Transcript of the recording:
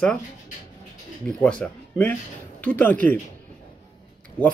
Sa, gen kwa sa. Men, toutan ke.